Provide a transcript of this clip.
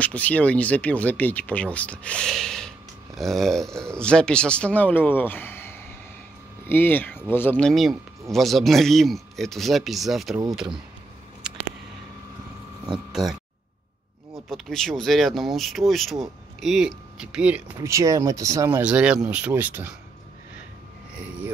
Съел и не запил, запейте, пожалуйста. Запись останавливаю и возобновим эту запись завтра утром. Вот так. Ну вот, подключил к зарядному устройству. И теперь включаем это самое зарядное устройство.